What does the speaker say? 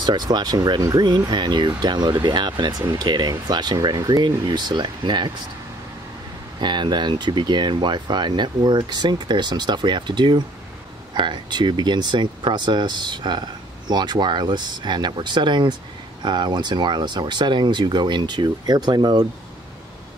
Starts flashing red and green, and you've downloaded the app and it's indicating flashing red and green, you select next. And then to begin Wi-Fi network sync, there's some stuff we have to do. All right, to begin sync process, launch wireless and network settings. Once in wireless network settings, you go into airplane mode.